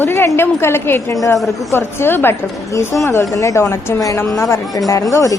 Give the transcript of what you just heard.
ഒരു 2:45 ആയിട്ടുണ്ട്. അവർക്ക് കുറച്ച് ബട്ടർ കുക്കീസും അതുപോലെ തന്നെ ഡോണറ്റും വേണം എന്നാണ് പറഞ്ഞിട്ടുണ്ടായിരുന്നത്. 1